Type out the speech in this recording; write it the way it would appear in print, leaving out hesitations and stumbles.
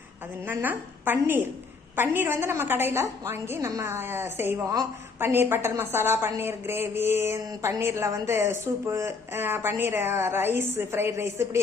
அது என்னென்னா பன்னீர். பன்னீர் வந்து நம்ம கடையில் வாங்கி நம்ம செய்வோம். பன்னீர் பட்டர் மசாலா, பன்னீர் கிரேவி, பன்னீரில் வந்து soup, paneer rice, fried rice, இப்படி.